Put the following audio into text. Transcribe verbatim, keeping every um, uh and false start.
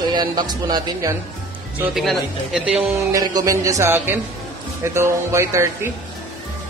So, i-unbox po natin yan. So, tignan, ito yung nirecommend niya sa akin. Itong Y thirty.